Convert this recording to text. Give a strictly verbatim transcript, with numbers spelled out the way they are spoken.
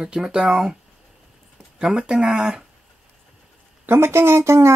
決めたよ。頑張ってな。頑張ってな、ちゃんな。